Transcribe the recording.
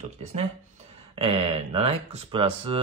時ですね。7x プラス